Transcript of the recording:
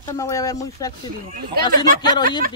Me voy a ver muy sexy, digo. Así no quiero ir.